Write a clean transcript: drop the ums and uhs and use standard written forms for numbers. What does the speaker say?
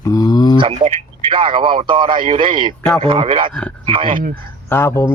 คันบ่เวลาก็เว้าต่อได้อยู่เด้ ครับผม หาเวลาใหม่ ครับผม